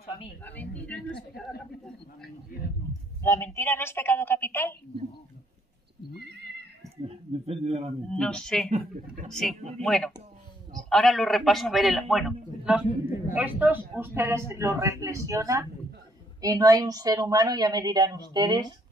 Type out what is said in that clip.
A mí. La mentira no es pecado capital. ¿La mentira no es pecado capital? No. Depende de la mentira. No sé. Sí, bueno. Ahora lo repaso a ver. Bueno, estos ustedes lo reflexionan y no hay un ser humano, ya me dirán ustedes.